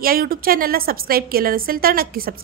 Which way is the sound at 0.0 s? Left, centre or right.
Right.